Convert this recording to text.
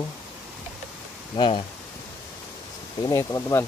Nah, seperti ini teman-teman.